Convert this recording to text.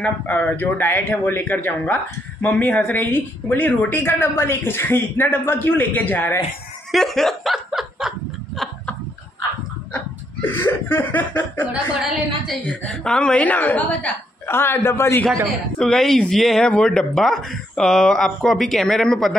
जो डाइट है वो लेकर जाऊंगा। मम्मी हंस रही थी, बोली रोटी का डब्बा लेके जा, इतना डब्बा क्यों लेके जा रहा है। थोड़ा बड़ा लेना चाहिए था। हाँ वही ना, डब्बा बता। हाँ डब्बा दिखा था। तो गाइस ये है वो डब्बा, आपको अभी कैमरे में पता।